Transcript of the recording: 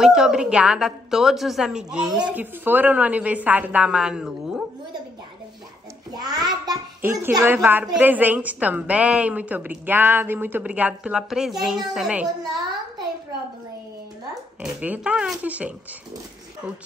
Muito obrigada a todos os amiguinhos que foram no aniversário da Manu. Muito obrigada, obrigada, obrigada. E que levaram presente também. Muito obrigada e muito obrigada pela presença, né? Quem não levou, não tem problema. É verdade, gente. O